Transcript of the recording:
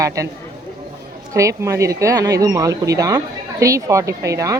Pattern grape மாதிரி இருக்குது. ஆனால் இதுவும் மால்குடி தான். 345 தான்.